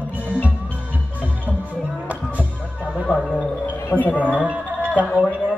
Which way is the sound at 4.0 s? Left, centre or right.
Left.